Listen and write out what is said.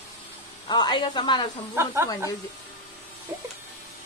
ꯑꯩꯒ ꯆꯞ ꯃꯥꯟꯅꯕ ꯁꯝꯕ꯭ꯔꯨ ꯑꯃ ꯊꯨꯡꯍꯟꯒꯦ ꯍꯧꯖꯤꯛ꯫